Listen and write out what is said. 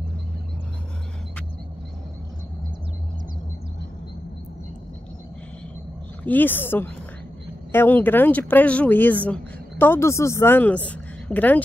Isso é um grande prejuízo todos os anos. Grande.